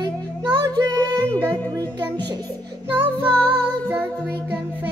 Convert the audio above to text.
No dream that we can chase, no fault that we can face.